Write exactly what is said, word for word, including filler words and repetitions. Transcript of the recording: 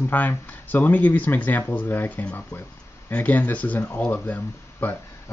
Time. So let me give you some examples that I came up with. And again, this isn't all of them, but.